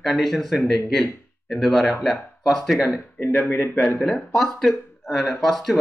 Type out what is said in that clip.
Conditions ഉണ്ടെങ്കിൽ എന്ത് പറയാം അല്ലെ? First intermediate പാരത്തിൽ first.